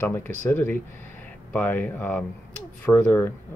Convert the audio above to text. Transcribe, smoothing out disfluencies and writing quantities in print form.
Stomach acidity by further